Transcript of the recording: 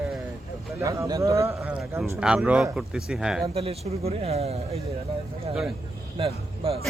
তাহলে আমরা, হ্যাঁ, গান শুরু করি। আমরাও করতেছি, হ্যাঁ। গান তাহলে শুরু করি। হ্যাঁ, এই যে, হ্যাঁ, নেন, বাস।